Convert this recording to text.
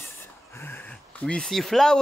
We see flower.